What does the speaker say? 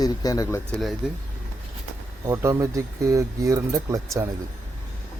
ഇരിക്കേണ്ട ക്ലച്ചില്ലേ, ഇത് ഓട്ടോമാറ്റിക് ഗിയറിന്റെ ക്ലച്ചാണിത്.